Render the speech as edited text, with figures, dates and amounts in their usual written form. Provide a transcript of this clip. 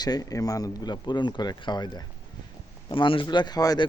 এই মানতগুলো পূরণ করে খাওয়াই দেয়। তো মানুষগুলা খাওয়াই দেয়।